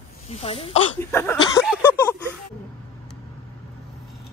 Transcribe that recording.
You find it? Oh.